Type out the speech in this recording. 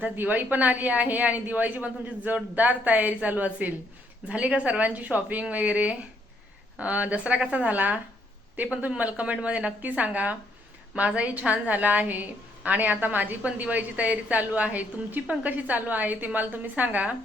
आता दिवाळी पण आली आहे आणि दिवाळीची पण तुमची जोरदार तयारी चालू असेल. झाली का सर्वांची शॉपिंग वगैरे? दसरा कसा झाला ते पण तुम्ही मला कमेंटमध्ये नक्की सांगा. माझाही छान झाला आहे आणि आता माझी पण दिवाळीची तयारी चालू आहे. तुमची पण कशी चालू आहे ते मला तुम्ही सांगा.